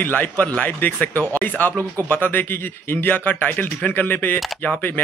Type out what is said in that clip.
Live पर live देख सकते हो। और इस आप लोगों को बता दें कि इंडिया का टाइटल डिफेंड करने पे यहाँ पे।